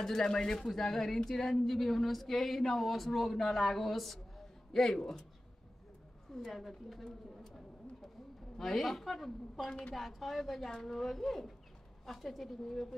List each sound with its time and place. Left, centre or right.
0.0 s speech: centre
6.3 s speech: centre
8.5 s speech: centre
9.6 s a woman's voice: left
9.9 s speech: centre